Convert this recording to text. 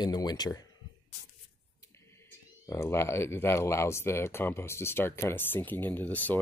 in the winter. That allows the compost to start kind of sinking into the soil.